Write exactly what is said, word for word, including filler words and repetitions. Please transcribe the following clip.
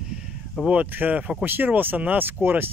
Вот, фокусировался на скорости.